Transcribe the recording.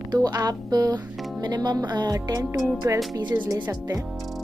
तो आप minimum 10 to 12 pieces ले सकते हैं।